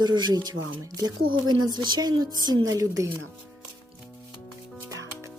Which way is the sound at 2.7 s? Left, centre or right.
Right.